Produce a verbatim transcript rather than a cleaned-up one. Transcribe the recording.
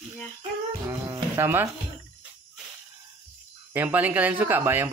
Ya. Hmm, sama? Yang paling kalian suka apa? Yang